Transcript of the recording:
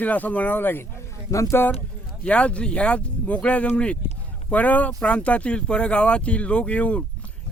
असं म्हणावं लागेल. नंतर ह्या मोकळ्या जमिनीत परप्रांतातील, परगावातील लोक येऊन.